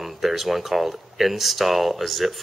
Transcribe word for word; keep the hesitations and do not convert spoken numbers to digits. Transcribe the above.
There's one called Install a Zip.